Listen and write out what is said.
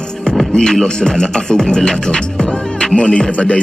Real hustle and I have to win the lotto. Money every day.